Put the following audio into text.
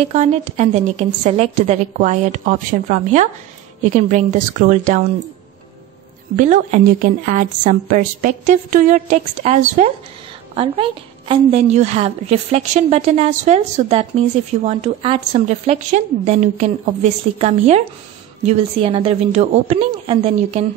Click on it and then you can select the required option from here. You can bring the scroll down below and you can add some perspective to your text as well. Alright, and then you have reflection button as well. So that means if you want to add some reflection, then you can obviously come here. You will see another window opening and then you can